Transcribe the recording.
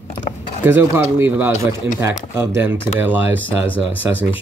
Because it'll probably leave about as much impact of them to their lives as Sesame.